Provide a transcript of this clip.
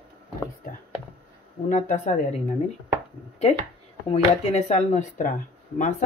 Ahí está. Una taza de harina, miren. ¿Ok? Como ya tiene sal nuestra masa.